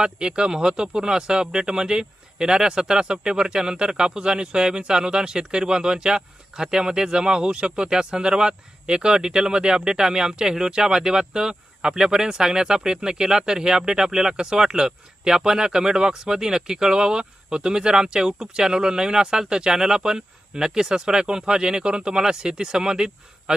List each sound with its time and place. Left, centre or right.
0.0 s speech: right